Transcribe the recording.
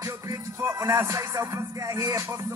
Your bitch fuck when I say so, plus got here, bust.